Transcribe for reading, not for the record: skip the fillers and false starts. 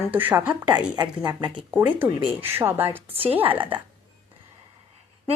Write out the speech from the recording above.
স্বভাবটাই একদিন আপনাকে করে তুলবে সবার চেয়ে আলাদা।